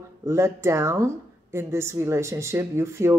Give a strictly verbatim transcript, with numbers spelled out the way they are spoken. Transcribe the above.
let down in this relationship. You feel